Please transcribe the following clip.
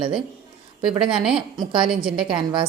അപ്പോൾ ഇവിടെ ഞാൻ 3/4 ഇഞ്ചിന്റെ ക്യാൻവാസ്.